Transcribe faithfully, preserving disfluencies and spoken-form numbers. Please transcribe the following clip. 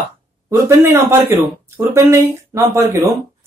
ஒரு பெண்ணை நாம் பார்க்கிறோம், ஒரு பெண்ணை நாம் பார்க்கிறோம்.